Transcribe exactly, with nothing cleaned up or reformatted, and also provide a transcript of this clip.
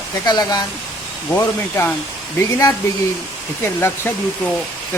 तेका लागून गोवोरमेंटान बेगिनात बेगीन हेचेर लक्ष दिवचो.